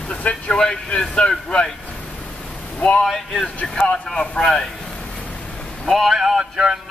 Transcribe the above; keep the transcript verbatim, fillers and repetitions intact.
The situation is so great, why is Jakarta afraid? Why are journalists